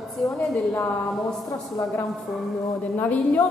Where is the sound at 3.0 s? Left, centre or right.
Left.